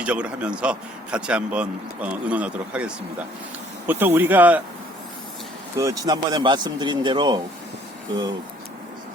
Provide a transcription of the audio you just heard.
지적을 하면서 같이 한번 의논하도록 하겠습니다. 보통 우리가 지난번에 말씀드린 대로.